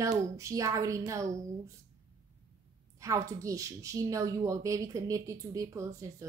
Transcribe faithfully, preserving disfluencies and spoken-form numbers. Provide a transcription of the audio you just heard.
Knows, she already knows how to get you. She know you are very connected to this person. So.